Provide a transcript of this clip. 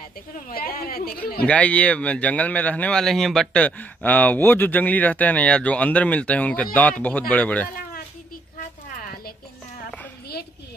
देखो ना, मजा आ रहा है देखने। गाय ये जंगल में रहने वाले ही हैं, बट वो जो जंगली रहते हैं ना यार, जो अंदर मिलते हैं, उनके दांत बहुत बड़े बड़े। वाला हाथी दिखा था, लेकिन आप लोग लेट किए।